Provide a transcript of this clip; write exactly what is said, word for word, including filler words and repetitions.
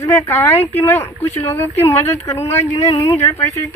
इसमें कहा है कि मैं कुछ लोगों की मदद करूंगा जिन्हें नीड है पैसे की।